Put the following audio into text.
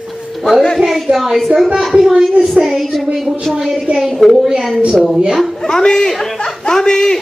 Okay, guys, go back behind the stage and we will try it again. Oriental, yeah? Mommy! Mommy!